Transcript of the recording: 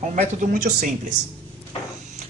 É um método muito simples.